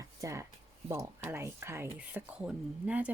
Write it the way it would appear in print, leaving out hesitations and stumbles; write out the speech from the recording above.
จะบอกอะไรใครสักคนน่าจะ